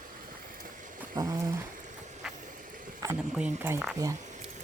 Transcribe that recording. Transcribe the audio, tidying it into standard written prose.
Alam ko yan, kaya ko yan.